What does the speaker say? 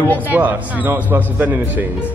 What's worse? You know what's worse with vending machines?